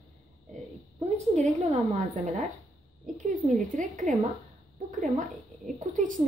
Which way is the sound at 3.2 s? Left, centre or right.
Right.